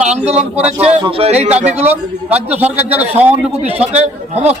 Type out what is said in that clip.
আন্দোলন করেছে, এই দাবিগুলোর রাজ্য সরকার যেন সহানুভূতির সাথে সমস্ত।